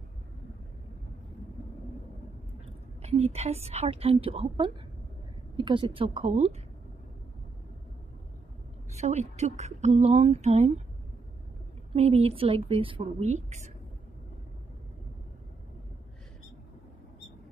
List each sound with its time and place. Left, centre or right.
3.0 s a sound: right
3.3 s speech: right
8.9 s speech: right
11.9 s speech: right